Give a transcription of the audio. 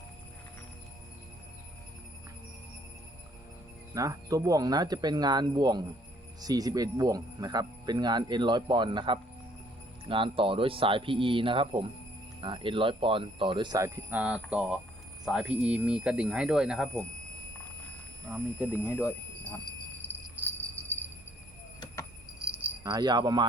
นะตัวบ่วงนะจะเป็นงานบ่วง 41 บ่วงนะครับ เป็นงาน N 100ปอนด์นะครับ งานต่อด้วยสาย PE นะครับผมนะ N 100ปอนด์ต่อด้วยสาย ต่อสาย PE มีกระดิ่งให้ด้วยนะครับผม มีกระดิ่งให้ด้วยนะครับ ยาวประมาณ